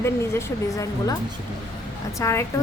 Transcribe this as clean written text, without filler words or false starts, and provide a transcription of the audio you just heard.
নিজস্ব ডিজাইনগুলো। আচ্ছা, আর একটা।